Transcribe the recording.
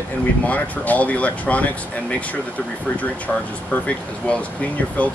And we monitor all the electronics and make sure that the refrigerant charge is perfect, as well as clean your filter.